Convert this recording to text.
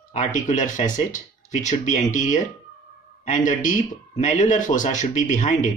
Articular facet, which should be anterior, and the deep malleolar fossa should be behind it.